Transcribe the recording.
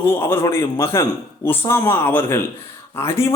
அவர்களுடைய மகன் உசாமா அவர்கள் அடிமை.